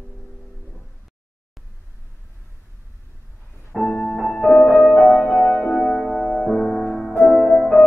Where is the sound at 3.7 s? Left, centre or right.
Centre.